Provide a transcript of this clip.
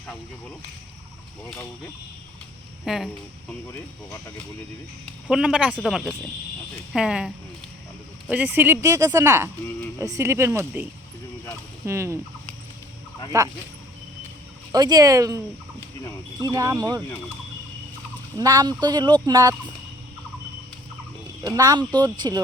কাকুকে বলো, বল কাকুকে। হ্যাঁ। ও ফোন করে পোকাটাকে বলে দিবে। ফোন নাম্বার আছে তোমার কাছে? আছে। হ্যাঁ। তাহলে তো ওই যে স্লিপ দিয়ে গেছে না, হুম হুম ওই স্লিপের মধ্যেই। স্লিপের মধ্যে আছে তো। হুম। কাকে দিছে? ওই যে কি নাম আছে? কি নাম ওর? কি নাম আছে? নাম তো যে লোকনাথ, নাম তোর ছিল।